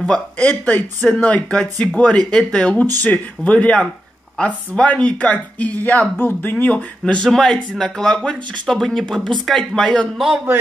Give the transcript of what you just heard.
В этой ценой категории это лучший вариант. А с вами, как и я, был Даниил. Нажимайте на колокольчик, чтобы не пропускать мое новое.